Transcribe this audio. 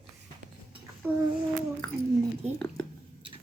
Ini.